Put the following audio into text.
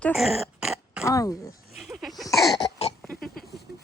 Ay.